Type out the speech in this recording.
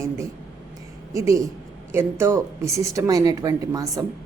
ఇది ఎంతో విశిష్టమైనటువంటి మాసం.